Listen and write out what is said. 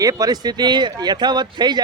એ પરિસ્થિતિ યથાવત થઈ જાય.